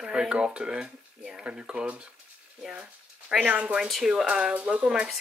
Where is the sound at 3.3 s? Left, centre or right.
Right.